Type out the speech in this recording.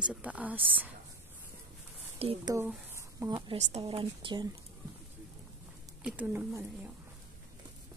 Sa taas. Dito, mga restaurant dyan. Ito naman yung